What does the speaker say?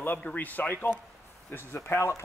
Love to recycle. This is a pallet.